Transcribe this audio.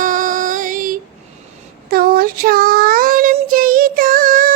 தோற்றாலும் ஜெயித்தாலும்.